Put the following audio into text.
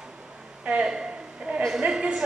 Literature.